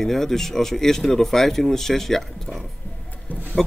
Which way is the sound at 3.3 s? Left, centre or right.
Left.